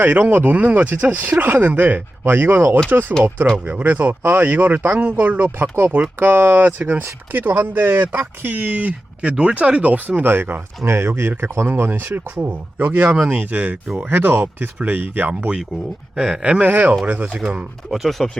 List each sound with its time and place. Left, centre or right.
0.0 s speech: right
15.3 s speech: centre
17.9 s speech: centre